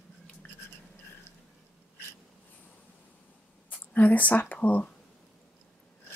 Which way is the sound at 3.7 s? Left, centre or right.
Left.